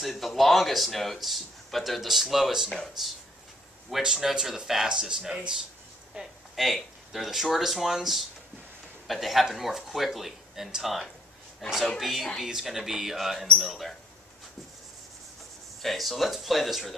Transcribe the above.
The longest notes, but they're the slowest notes. Which notes are the fastest notes? A. A. They're the shortest ones, but they happen more quickly in time. And so B is going to be in the middle there. Okay, so let's play this rhythm.